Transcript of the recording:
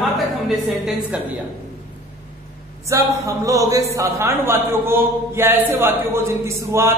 यहां तक हमने सेंटेंस कर लिया। जब हम लोग साधारण वाक्यों को या ऐसे वाक्यों को जिनकी शुरुआत